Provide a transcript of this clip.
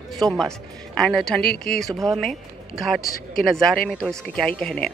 सो मस्त। एंड ठंडी की सुबह में घाट के नज़ारे में तो इसके क्या ही कहने हैं।